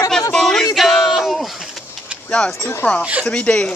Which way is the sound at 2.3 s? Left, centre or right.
Left.